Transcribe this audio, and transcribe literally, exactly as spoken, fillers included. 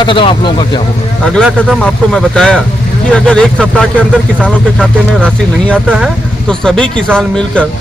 कदम आप लोगों का क्या होगा? अगला कदम आपको मैं बताया कि अगर एक सप्ताह के अंदर किसानों के खाते में राशि नहीं आता है तो सभी किसान मिलकर।